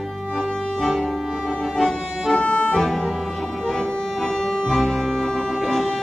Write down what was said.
(no speech)